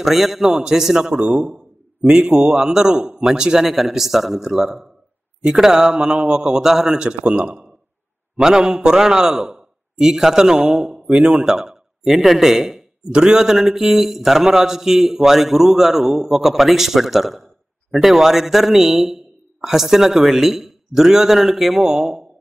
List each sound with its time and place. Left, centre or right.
0.0 s a man's voice: centre